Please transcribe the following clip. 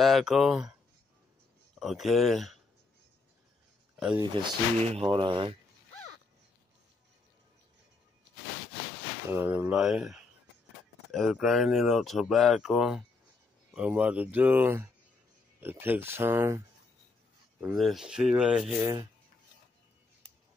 Tobacco. Okay. As you can see, hold on. Hold on the light. As grinding up tobacco, what I'm about to do is pick some from this tree right here.